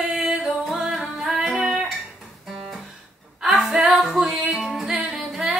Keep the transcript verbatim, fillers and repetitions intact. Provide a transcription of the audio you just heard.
With a one-liner, I fell quick and then it.